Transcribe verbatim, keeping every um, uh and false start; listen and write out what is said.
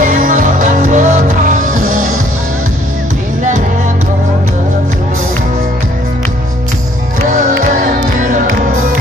Tengo bajo control, brindaré por los dos. Todo enero.